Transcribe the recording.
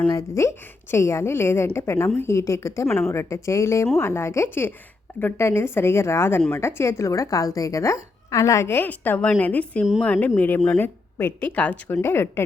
అనేది చెయ్యాలి. లేదంటే పెనం హీట్ ఎక్కితే మనం రొట్టె చేయలేము. అలాగే రొట్టె అనేది సరిగా రాదనమాట, చేతులు కూడా కాలుతాయి కదా. అలాగే స్టవ్ అనేది సిమ్ అండ్ మీడియంలోనే పెట్టి కాల్చుకుంటే రొట్టె.